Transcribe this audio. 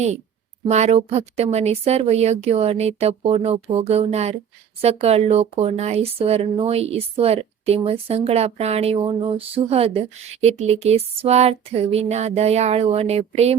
મારો ભક્ત મને સર્વ યજ્ઞો અને તપોનો ભોગવનાર, સકળ લોકોના ઈશ્વરનોય ઈશ્વર તેમજ સઘળા પ્રાણીઓનો સુહૃદ એટલે કે સ્વાર્થ વિના દયાળુ અને પ્રેમ.